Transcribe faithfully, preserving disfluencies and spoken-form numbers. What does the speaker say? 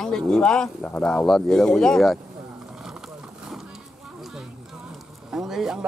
Ăn đi chị ba. Đào, đào lên vậy đó quý vị ơi. Ăn đi, ăn.